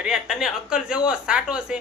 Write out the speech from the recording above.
અરે તને અક્કલ જેવો સાટો છે.